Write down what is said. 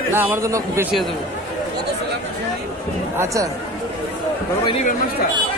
না, আমার জন্য বেশি হয়ে যাবে। আচ্ছা। বড় ভাই, নিবেন মাছটা?